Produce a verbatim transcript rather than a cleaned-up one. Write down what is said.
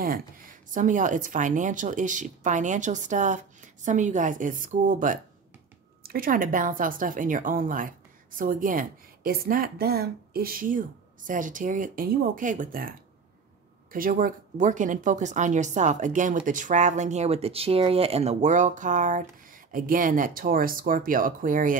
Some of y'all, it's financial issue, financial stuff. Some of you guys, it's school, but you're trying to balance out stuff in your own life. So again, it's not them, it's you, Sagittarius, and you okay with that. 'Cause you're work, working and focus on yourself. Again, with the traveling here, with the Chariot and the World card. Again, that Taurus, Scorpio, Aquarius.